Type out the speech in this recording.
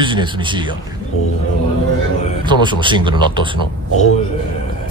ジネスにしいや。その人もシングルになったしな。